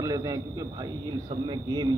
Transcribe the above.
लेते हैं, क्योंकि भाई इन सब में गेम।